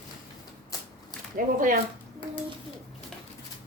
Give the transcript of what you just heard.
ได้คนยัง มีสิ